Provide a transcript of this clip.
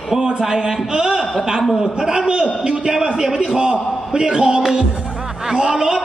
โอ้ใช่ไง เออ สตาร์ทมือ สตาร์ทมืออยู่แจมาเสียบไปที่คอ ไม่ใช่คอมือ คอรถ